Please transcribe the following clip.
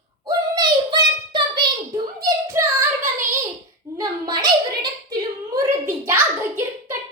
உன்னை வளர்க்க வேண்டும் என்ற ஆர்வமே நம் அனைவரிடத்திலும் உறுதியாக.